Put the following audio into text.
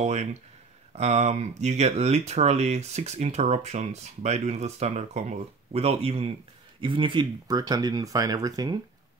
You get literally 6 interruptions by doing the standard combo without even if you bricked and didn't find everything.